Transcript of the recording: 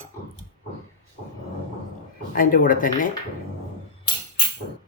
അതിന്റെ കൂടെ തന്നെ.